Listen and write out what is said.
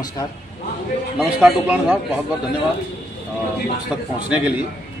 नमस्कार। नमस्कार टोपलान साहब, बहुत बहुत धन्यवाद मुझ तक पहुंचने के लिए।